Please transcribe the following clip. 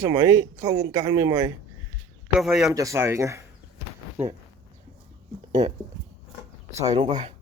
สมัยเข้าวงการใหม่ๆ ก็พยายามจะใส่ไง เนี่ย ใส่ลงไป